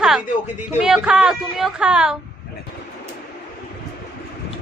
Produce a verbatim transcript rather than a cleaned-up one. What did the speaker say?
খাও, তুমিও খাও, তুমিও খাও।